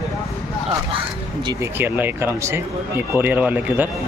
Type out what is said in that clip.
जी देखिए अल्लाह के करम से ये कोरियर वाले के उधर।